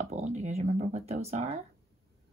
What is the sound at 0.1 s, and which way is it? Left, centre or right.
Speech, centre.